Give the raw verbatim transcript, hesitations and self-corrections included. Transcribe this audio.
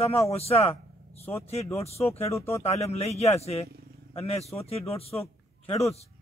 ઓછામાં ઓછા સોથી દોઢસો ખેડૂતો તાલીમ લઈ ગયા છે અને સોથી દોઢસો ખેડૂત.